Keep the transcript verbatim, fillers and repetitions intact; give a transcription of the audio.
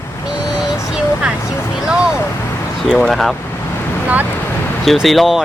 มีชิลค่ะ ชิลซีโร่ ชิลนะครับ น็อต ชิลซีโร่